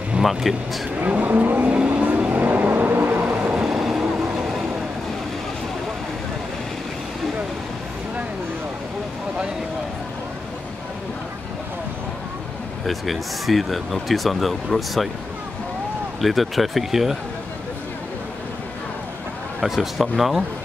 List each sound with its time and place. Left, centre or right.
0.2 s speech: centre
1.0 s speech: right
1.7 s vehicle: right
2.0 s vehicle: right
3.5 s train: centre
12.8 s speech: centre
16.2 s speech: centre
19.6 s speech: centre